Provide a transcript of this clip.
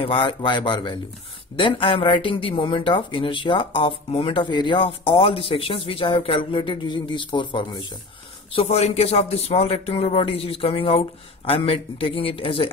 Y bar value. Then I am writing the moment of inertia of moment of area of all the sections which I have calculated using these four formulations. So for in case of the small rectangular body, it is coming out, I am taking it as a